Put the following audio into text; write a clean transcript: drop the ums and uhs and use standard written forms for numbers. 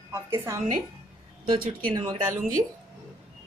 आपके सामने 2 चुटकी नमक डालूंगी।